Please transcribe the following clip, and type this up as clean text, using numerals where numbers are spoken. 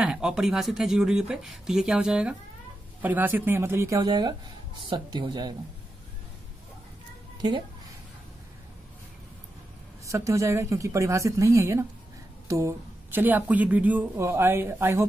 है, अपरिभाषित है 0 डिग्री पे, तो ये क्या हो जाएगा, परिभाषित नहीं है, मतलब ये क्या हो जाएगा, सत्य हो जाएगा। ठीक है, सत्य हो जाएगा क्योंकि परिभाषित नहीं है ये ना। तो चलिए आपको ये video I hope.